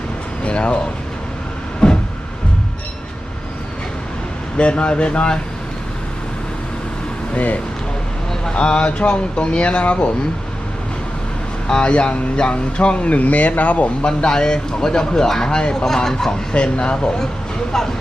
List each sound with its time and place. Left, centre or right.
0.4 s speech: left
1.8 s a sound: left
4.5 s speech: left
7.3 s speech: left
8.5 s speech: left
11.7 s speech: left
14.0 s speech: left
17.7 s speech: centre